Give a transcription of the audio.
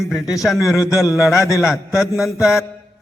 ब्रिटिशांविरुद्ध लढा दिला. तदनंतर.